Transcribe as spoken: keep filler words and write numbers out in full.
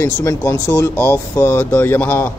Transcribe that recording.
Instrument console of uh, the Yamaha.